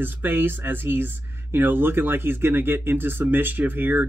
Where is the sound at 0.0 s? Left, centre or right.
Right.